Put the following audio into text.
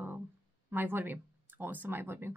Mai vorbim. O să mai vorbim.